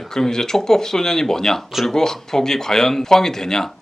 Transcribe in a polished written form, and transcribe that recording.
그럼 이제 촉법소년이 뭐냐? 그리고 학폭이 과연 포함이 되냐?